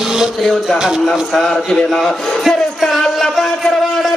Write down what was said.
উম্মতরেও জাহান্নাম ছাড় দিবে না। ফেরেশতারা আল্লাহ পাকের অর্ডার।